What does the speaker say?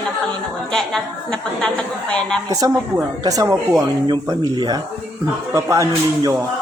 Ng Panginoon. Kaya napagtatagumpayan namin. Kasama po ang inyong pamilya. Papaano ninyo